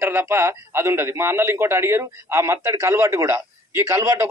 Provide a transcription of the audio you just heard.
తప్ప అది ఉండదు. మా అన్నలు ఇంకోటి అడిగారు, ఆ మత్తడి కల్వర్టు కూడా, ఈ కల్వర్టు.